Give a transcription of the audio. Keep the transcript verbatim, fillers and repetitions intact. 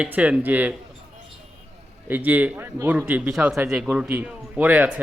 দেখছেন যে এই যে গরুটি, বিশাল সাইজের গরুটি পড়ে আছে।